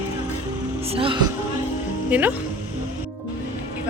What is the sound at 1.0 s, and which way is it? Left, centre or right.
Speech, centre.